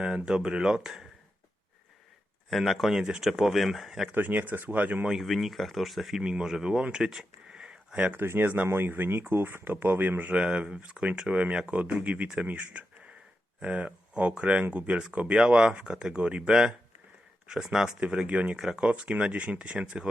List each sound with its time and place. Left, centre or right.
0.3 s speech: centre
2.5 s speech: centre
4.1 s speech: right
5.0 s speech: centre
6.2 s speech: centre
6.9 s a sound: centre
8.1 s speech: right
10.3 s speech: right; by 17.9 s centre
18.0 s speech: centre
18.5 s speech: centre
18.8 s speech: centre